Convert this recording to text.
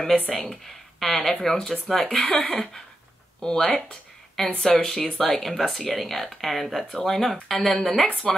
Missing, and everyone's just like, what? And so she's like investigating it, and that's all I know. And then the next one